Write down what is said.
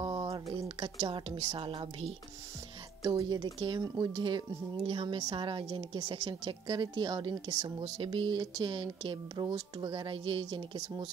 और इनका चाट मसाला भी। तो ये देखिए, मुझे यहाँ मैं सारा यानी कि सेक्शन चेक कर रही थी और इनके समोसे भी अच्छे हैं, इनके ब्रोस्ट वगैरह ये यानी कि समोसे।